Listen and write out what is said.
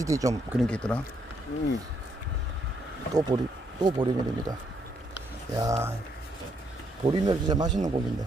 좀 그런 게 있더라. 또 보리멸입니다. 야, 보리멸 진짜 맛있는 고기인데.